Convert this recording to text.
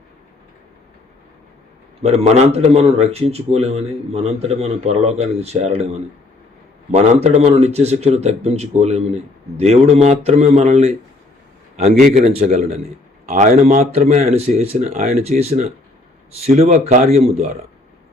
మరి మనంతట మనం రక్షించుకోలేమని, మనంతట మనం పరలోకానికి చేరలేమని, మనంతట మనం నిత్యశిక్షను తప్పించుకోలేమని, దేవుడు మాత్రమే మనల్ని అంగీకరించగలడని, ఆయన మాత్రమే ఆయన చేసిన సిలువ కార్యము ద్వారా.